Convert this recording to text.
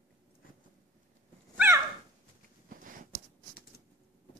(no speech)